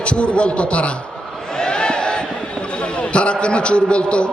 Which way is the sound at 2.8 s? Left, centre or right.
Left.